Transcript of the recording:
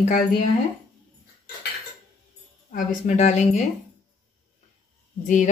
निकाल दिया है। अब इसमें डालेंगे जीरा।